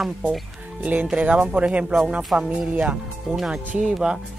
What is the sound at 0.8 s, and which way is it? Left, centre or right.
Speech, right.